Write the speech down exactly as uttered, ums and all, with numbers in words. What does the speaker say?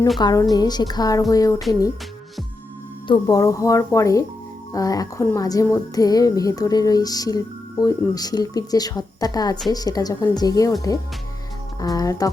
কারণে শেখা আর হয়ে ওঠেনি। তো বড় হওয়ার পরে এখন মাঝে মধ্যে ভেতরের ওই শিল্প শিল্পীর যে সত্তাটা আছে সেটা যখন জেগে ওঠে আর তখন।